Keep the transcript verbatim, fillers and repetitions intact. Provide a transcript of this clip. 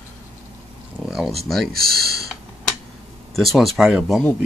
Oh, that one's nice. This one's probably a bumblebee.